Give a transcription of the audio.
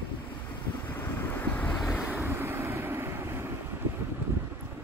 (no speech)